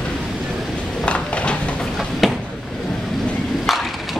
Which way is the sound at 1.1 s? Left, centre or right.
Centre.